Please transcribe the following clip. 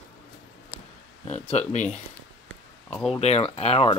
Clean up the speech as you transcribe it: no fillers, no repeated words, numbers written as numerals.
And it took me a whole damn hour to